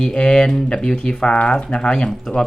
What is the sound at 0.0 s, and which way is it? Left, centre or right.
Speech, centre.